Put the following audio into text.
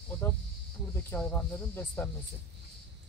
O da buradaki hayvanların beslenmesi.